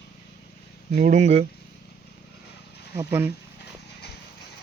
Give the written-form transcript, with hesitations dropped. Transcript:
निवडुंग आपण.